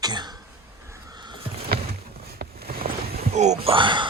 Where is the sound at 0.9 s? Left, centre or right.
Centre.